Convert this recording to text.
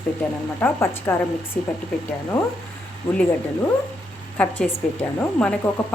పెట్టాను అనమాట. పచ్చికారం మిక్సీ పట్టి పెట్టాను, ఉల్లిగడ్డలు కట్ చేసి పెట్టాను. మనకు ఒక